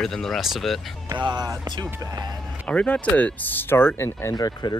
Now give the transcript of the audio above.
Than the rest of it. Too bad. Are we about to start and end our critter